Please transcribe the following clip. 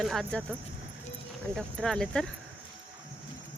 आज जातो आणि डॉक्टर आले तर.